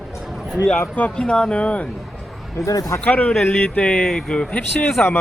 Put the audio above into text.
이 아쿠아피나는 예전에 다카르 랠리 때 그 펩시에서 아마